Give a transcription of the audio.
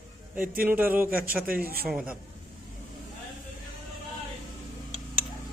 এই তিনটা রোগ একসাথেই সমাধান।